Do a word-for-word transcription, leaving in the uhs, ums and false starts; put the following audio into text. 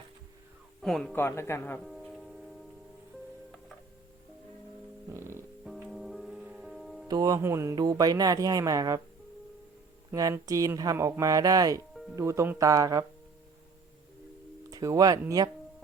หุ่นก่อนแล้วกันครับ ตัวหุ่นดูใบหน้าที่ให้มาครับ งานจีนทำออกมาได้ดูตรงตาครับ ถือว่าเนียบ